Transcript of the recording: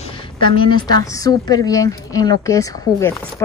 También está súper bien en lo que es juguetes.